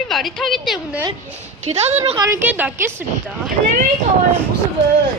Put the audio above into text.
많이 타기 때문에 계단으로 가는 게 낫겠습니다. 엘리베이터의 모습은.